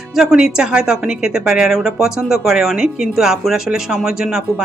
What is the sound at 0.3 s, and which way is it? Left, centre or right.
A woman's voice, centre.